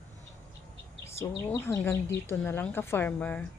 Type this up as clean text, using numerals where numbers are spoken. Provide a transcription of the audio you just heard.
So, hanggang dito na lang ka-farmer.